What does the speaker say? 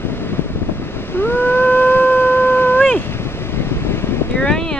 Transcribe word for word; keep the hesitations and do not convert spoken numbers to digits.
Ooh-wee. Here I